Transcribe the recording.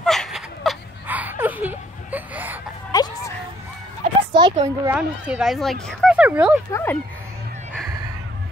I just like going around with you guys. Like, you guys are really fun.